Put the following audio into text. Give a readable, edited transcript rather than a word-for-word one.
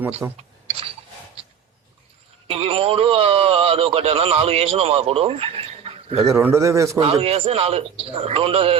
మొత్తం? ఇవి మూడు, అది ఒకటి అన్న, నాలుగు వేసినాం అప్పుడు. అదే రెండోదే వేసుకొని. నాలుగు వేస్తే నాలుగు రెండోది.